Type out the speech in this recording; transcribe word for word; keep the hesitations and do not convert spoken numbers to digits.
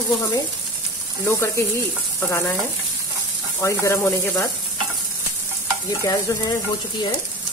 वो हमें लो करके ही पकाना है। ऑयल गर्म होने के बाद ये प्याज जो है हो चुकी है।